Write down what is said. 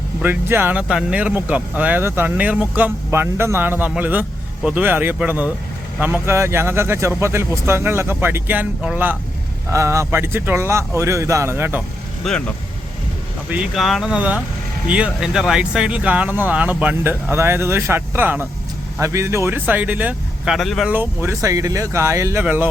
ബ്രിഡ്ജാണ് തണ്ണീർമുക്കം. അതായത് തണ്ണീർമുക്കം ബണ്ടെന്നാണ് നമ്മളിത് പൊതുവെ അറിയപ്പെടുന്നത്. ഞങ്ങൾക്കൊക്കെ ചെറുപ്പത്തിൽ പുസ്തകങ്ങളിലൊക്കെ പഠിച്ചിട്ടുള്ള ഒരു ഇതാണ് കേട്ടോ. ഇത് കണ്ടോ? അപ്പോൾ ഈ കാണുന്നത്, ഈ എന്റെ റൈറ്റ് സൈഡിൽ കാണുന്നതാണ് ബണ്ട്. അതായത് ഇത് ഷട്ടറാണ്. അപ്പോൾ ഇതിന്റെ ഒരു സൈഡിൽ കടൽ വെള്ളവും ഒരു സൈഡിൽ കായലിലെ വെള്ളവും.